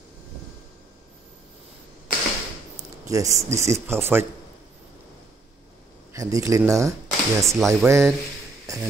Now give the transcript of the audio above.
Yes, this is perfect. Handy cleaner. Yes, lightweight. And